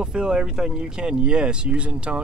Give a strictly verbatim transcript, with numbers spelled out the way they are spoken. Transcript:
Feel everything you can. Yes, using tongue.